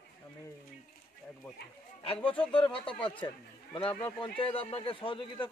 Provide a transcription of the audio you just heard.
আমি এক বছর। এক বছর ধরে ভাতা পাচ্ছেন, মানে আপনার পঞ্চায়েত আপনাকে সহযোগিতা।